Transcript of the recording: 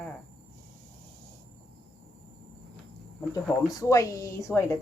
มันจะหอมซ่วยซ่วยเลย